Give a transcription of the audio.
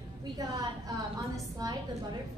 We got on this slide the butterfly.